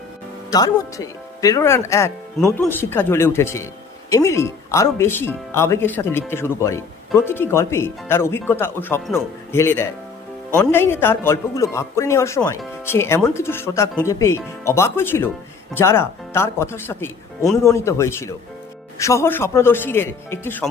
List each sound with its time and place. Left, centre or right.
0.5 s a man's voice: centre